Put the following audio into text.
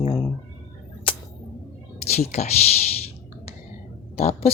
Yung GCash. Tapos,